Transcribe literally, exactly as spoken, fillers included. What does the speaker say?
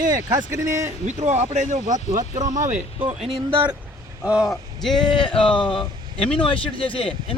એ ખાસ કરીને મિત્રો, આપણે જો વાત વાત કરવામાં આવે તો એની અંદર અ, જે એમિનો એસિડ જે છે એના.